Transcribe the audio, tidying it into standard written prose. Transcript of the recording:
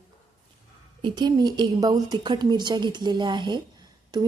इथे मी एक बाऊल तिखट मिरच्या घेतलेल्या आहे. तुम्ही